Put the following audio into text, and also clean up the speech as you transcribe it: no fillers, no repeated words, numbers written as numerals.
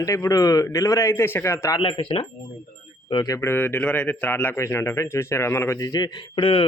అంటే ఇప్పుడు డెలివరీ అయితే థర్డ్ లాక్టేషన్. మూడు ఉంటుంది. ఓకే, ఇప్పుడు డెలివరీ అయితే థర్డ్ లాక్టేషన్ అంటే ఫ్రెండ్స్, చూసారు కదా, మనకు వచ్చేసి ఇప్పుడు.